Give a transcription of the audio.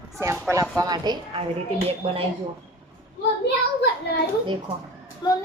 Sample આપવા માટે આવી રીતે બેગ બનાવી, જુઓ, દેખો.